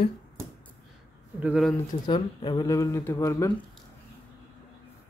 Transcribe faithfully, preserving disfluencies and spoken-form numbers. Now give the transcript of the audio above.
এটা যারা নিতে চান অ্যাভেলেবেল নিতে পারবেন।